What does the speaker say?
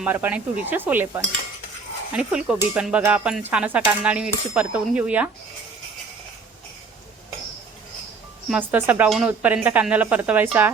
पण आणि तुरीचे सोले पण आणि फुलकोबी पण. बघा, आपण छान असा कांदा आणि मिरची परतवून घेऊया. मस्त असा ब्राऊन होतपर्यंत कांद्याला परतवायचा.